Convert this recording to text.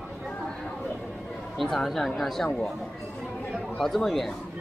平常像你看，像我跑这么远。